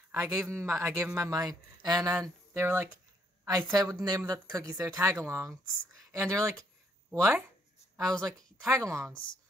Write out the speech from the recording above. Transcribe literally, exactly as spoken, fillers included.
I gave them my, I gave them my money, and then they were like, I said what the name of the cookies, they're Tagalongs, and they're like, what? I was like, Tagalongs.